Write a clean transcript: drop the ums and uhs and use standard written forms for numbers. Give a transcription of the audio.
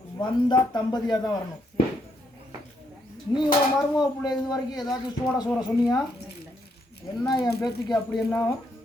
வந்தால் தம்பதியாக தான் வரணும். நீ உன் மருமக பிள்ளை இது வரைக்கும் ஏதாச்சும் சோட சோற சொன்னியா? என்ன என் பேத்திக்கு அப்படி என்ன?